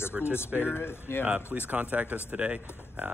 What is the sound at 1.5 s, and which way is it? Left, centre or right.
Speech, right.